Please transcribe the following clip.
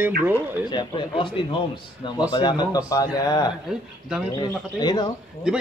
Yun, bro? Ayun, Siyempre, Austin Homes ng Mabalacat, Austin Homes. Pampanga. Ay, dami pala nakatayo. Ayun oh. Di ba?